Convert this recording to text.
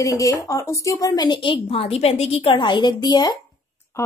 देंगे और उसके ऊपर मैंने एक भारी पैंदे की कढ़ाई रख दी है।